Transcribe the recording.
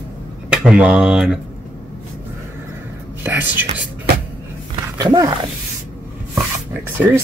Come on. That's just... Come on. Like, seriously?